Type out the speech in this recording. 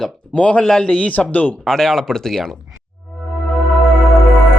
മോഹൻലാലിന്റെ ഈ ശബ്ദവും അടയാളപ്പെടുത്തുകയാണ്.